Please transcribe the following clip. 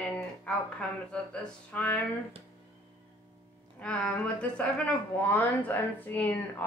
Outcomes at this time. With the Seven of Wands, I'm seeing